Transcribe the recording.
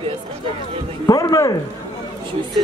Borme.